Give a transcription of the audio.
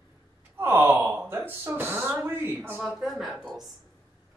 Oh, that's so sweet. How about them apples?